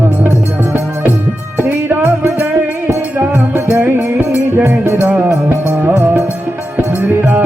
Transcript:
Shri Ram Jay Ram Jay Jay Ram. Shri Ram.